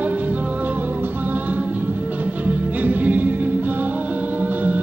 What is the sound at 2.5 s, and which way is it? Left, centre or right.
Music, right.